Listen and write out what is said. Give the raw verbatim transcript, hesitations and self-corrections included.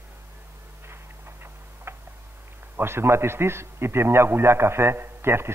Ο σειρματιστής ήπιε μια γουλιά καφέ και έφτιασε.